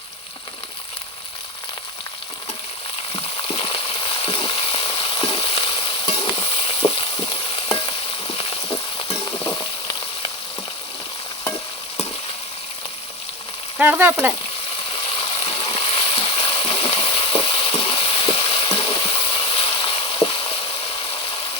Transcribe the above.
கருவேப்பிலை.